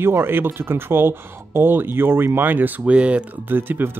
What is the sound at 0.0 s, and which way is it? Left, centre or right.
Speech, right.